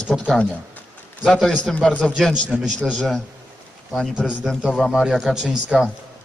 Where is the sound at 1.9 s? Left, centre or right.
Centre.